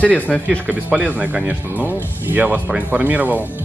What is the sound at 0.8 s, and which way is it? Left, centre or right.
Speech, right.